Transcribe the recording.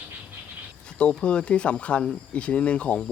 ศัตรูพืชที่สำคัญอีกชนิดหนึ่งของ